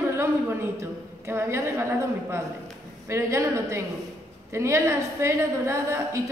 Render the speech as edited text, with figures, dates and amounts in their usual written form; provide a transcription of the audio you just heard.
Un reloj muy bonito que me había regalado mi padre, pero ya no lo tengo. Tenía la esfera dorada y